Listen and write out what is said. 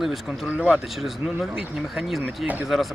Можливість контролювати через новітні механізми, ті, які зараз.